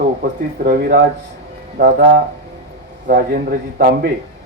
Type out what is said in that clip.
उपस्थित रविराज दादा, राजेंद्रजी तांबे.